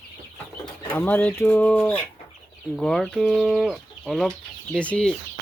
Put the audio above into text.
আমাৰ এইটো ঘৰটো অলপ বেছি।